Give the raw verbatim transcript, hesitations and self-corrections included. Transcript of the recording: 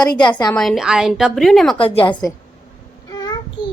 કરી જશે આમાં. આ ટબ રહ્યું ને, એમાં કરી જશે.